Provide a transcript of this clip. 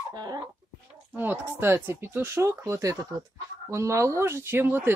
Вот, кстати, петушок, вот этот вот, он моложе, чем вот этот.